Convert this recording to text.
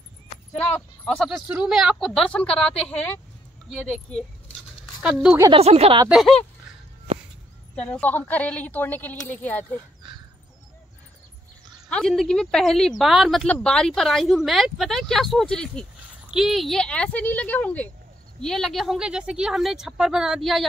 चलो, और सबसे शुरू में आपको दर्शन कराते हैं, ये देखिए कद्दू के दर्शन कराते हैं। चलो, तो हम करेले ही तोड़ने के लिए लेके आए थे। हम जिंदगी में पहली बार मतलब बारी पर आई हूँ। मैं पता है क्या सोच रही थी कि ये ऐसे नहीं लगे होंगे, ये लगे होंगे जैसे कि हमने छप्पर बना दिया या।